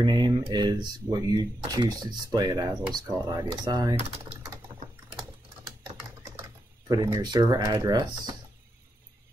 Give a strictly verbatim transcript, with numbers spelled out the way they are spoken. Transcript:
Name is what you choose to display it as. I'll just call it I B S I. Put in your server address.